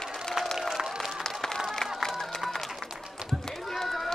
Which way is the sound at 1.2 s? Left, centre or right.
Left.